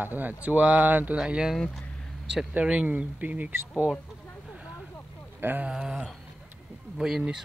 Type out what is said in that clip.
Tunah chuan tunah hian Chattering picnic spot vawiin ni.